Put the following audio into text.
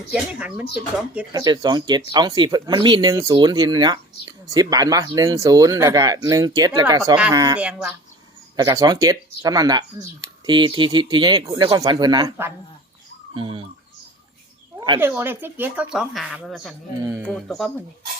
เขียนให้หันมันเป็น27 มันเป็น27เอาสิมันมี10ที่เนี้ย10 บาทมา10แล้วก็17แล้วก็25 สีแดงว่ะ แล้วก็27สำนั้นละ อืม ที่ในความฝันเพิ่นนะ ฝัน อืม โอ้เด็กโอเล็ก17เขา25มันว่าซั่นนี่ อืม กูตัวก็มันนี่